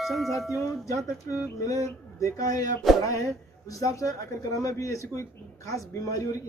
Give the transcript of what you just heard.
किसान साथियों, जहाँ तक मैंने देखा है या पढ़ा है उस हिसाब से अकरकरा में भी ऐसी कोई खास बीमारी और